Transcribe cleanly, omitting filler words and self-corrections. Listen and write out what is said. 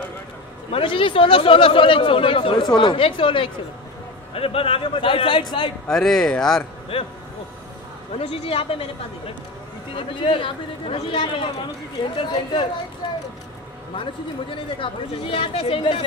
Manushi ji solo solo solo, एक solo, एक solo, solo, एक सोलो, एक सोलो। अरे बस आगे मत। Side side side. अरे यार। मनुषी जी यहाँ पे मेरे पास देखिए। पीछे से क्लियर। मनुषी यहाँ पे, centre centre. Manushi जी मुझे नहीं देखा। मनुषी जी यहाँ पे सेंटर।